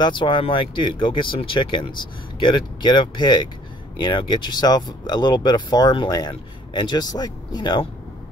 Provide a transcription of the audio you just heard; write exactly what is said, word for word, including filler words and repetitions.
That's why I'm like, dude, go get some chickens, get a get a pig, you know, get yourself a little bit of farmland, and just like, you know,